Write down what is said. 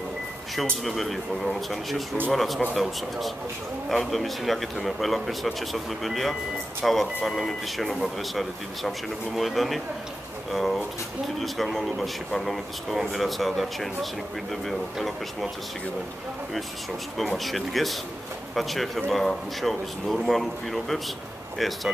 შეუძლებელი იყო იმ ამოცანის შესრულება, რაც მათ დაუსახეს. ამიტომ ისინი აკეთებენ ყველაფერს, რაც შესაძლებელია. თავად პარლამენტის შენობა დღეს არის დიდი სამშენებლო მოედანი. 4-5 დღის განმავლობაში პარლამენტის სხდომამდე რაცაა დარჩენილი, ისინი გვპირდებიან, რომ ყველაფერს მოაწესრიგებენ იმისთვის, რომ სხდომა შედგეს. რაც შეეხება მუშაობის ნორმალურ პირობებს, ეს.